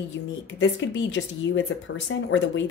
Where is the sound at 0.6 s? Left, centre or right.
Left.